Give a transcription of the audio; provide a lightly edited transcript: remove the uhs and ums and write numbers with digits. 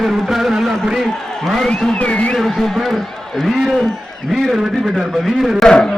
விட்டுறாது, நல்லா புடி. மாடு சூப்பர், வீரர் சூப்பர், வீரர் வீரர் வெற்றி பெற்றார். வீரர்.